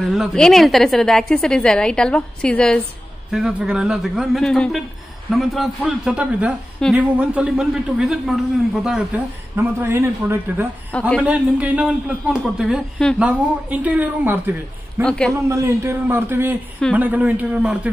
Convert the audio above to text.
ಎಲ್ಲ. ಏನ್ ಹೇಳ್ತಾರೆ ಸರ್ ಅದು? ಆಕ್ಸೆಸರೀಸ್ ರೈಟ್ ಅಲ್ವಾ? ಸೀಸರ್ಸ್. ಸೀಸರ್ಸ್ ವಗೇರೆ ಎಲ್ಲ ಸಿಗುತ್ತೆ. ಮೀನ್ಸ್ ಕಂಪ್ಲೀಟ್ ನಮ್ಮ ಹತ್ರ ಫುಲ್ ಸೆಟಪ್ ಇದೆ. ನೀವು ಒಂದ್ಸಲಿ ಬಂದ್ಬಿಟ್ಟು ವಿಸಿಟ್ ಮಾಡಿದ್ರೆ ನಿಮ್ಗೆ ಗೊತ್ತಾಗುತ್ತೆ ನಮ್ಮ ಹತ್ರ ಏನೇನ್ ಪ್ರಾಡಕ್ಟ್ ಇದೆ. ಆಮೇಲೆ ನಿಮ್ಗೆ ಇನ್ನೂ ಒಂದು ಪ್ಲಸ್ ಪಾಯಿಂಟ್ ಕೊಡ್ತೀವಿ, ನಾವು ಇಂಟೀರಿಯರ್ ಮಾಡ್ತೀವಿ. ನಲ್ಲಿ ಇಂಟೀರಿಯರ್ ಮಾಡ್ತೀವಿ, ಮನೆಗಳು ಇಂಟೀರಿಯರ್ ಮಾಡ್ತೀವಿ.